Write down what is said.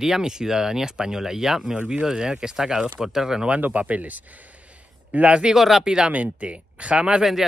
Mi ciudadanía española y ya me olvido de tener que estar cada dos por tres renovando papeles. Las digo rápidamente. Jamás vendría.